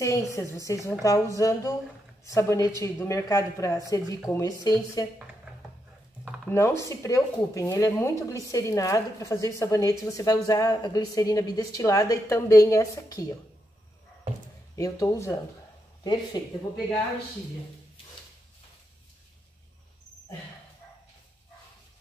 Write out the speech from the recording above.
Essências, vocês vão estar usando sabonete do mercado para servir como essência. Não se preocupem, ele é muito glicerinado. Para fazer os sabonetes, você vai usar a glicerina bidestilada e também essa aqui, ó. Eu tô usando. Perfeito, eu vou pegar a lixívia.